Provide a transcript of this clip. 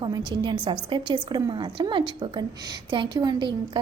Comment చేయండి and subscribe చేసుకోవడం మాత్రం మర్చిపోకండి. Thank you అండి. ఇంకా.